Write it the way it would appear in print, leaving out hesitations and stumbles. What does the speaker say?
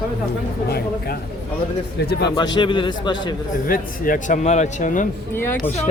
My God. Alabilirsin. Recep abi. Başlayabiliriz, başlayabiliriz. Evet, iyi akşamlar Ayça Hanım. İyi akşamlar.